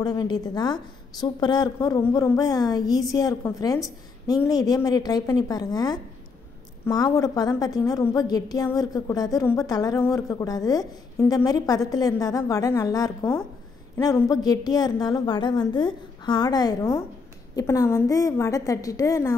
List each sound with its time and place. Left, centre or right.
0.0 s a woman's voice: centre